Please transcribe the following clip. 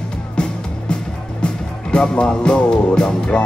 Got my load, I'm gone.